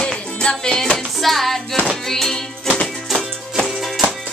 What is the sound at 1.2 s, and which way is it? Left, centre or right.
Music, centre.